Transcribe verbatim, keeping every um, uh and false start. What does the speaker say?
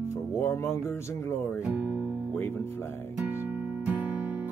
For warmongers and glory, waving flags.